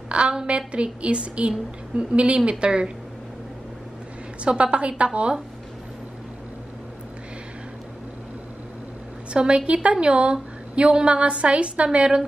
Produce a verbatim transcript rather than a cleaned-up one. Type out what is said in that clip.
Ang metric is in millimeter. So, papakita ko. So, makikita nyo, yung mga size na meron.